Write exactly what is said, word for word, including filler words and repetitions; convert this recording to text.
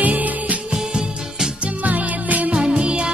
ကျမရဲ့သေးမနေရ။